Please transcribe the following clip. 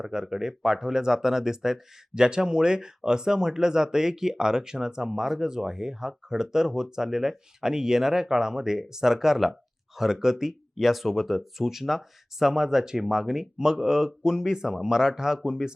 सरकारकडे पाठवल्या जाताना दिसत आहेत, ज्याच्यामुळे असं म्हटलं जातंय की आरक्षणाचा मार्ग जो आहे हा खडतर होत चाललेला आहे आणि येणाऱ्या काळामध्ये सरकारला हरकती, यासोबतच सूचना, समाजाची मागणी, मग कुणबी समाज, मराठा कुणबी.